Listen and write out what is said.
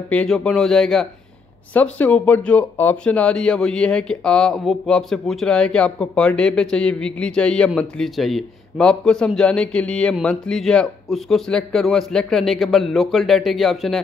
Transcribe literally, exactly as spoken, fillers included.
Page open हो जाएगा। सबसे ऊपर जो ऑप्शन आ रही है वो ये है कि आ, वो आपसे पूछ रहा है कि आपको पर डे पे चाहिए, वीकली चाहिए या मंथली चाहिए। मैं आपको समझाने के लिए मंथली जो है उसको सिलेक्ट करूँगा। सिलेक्ट करने के बाद लोकल डाटा की ऑप्शन है।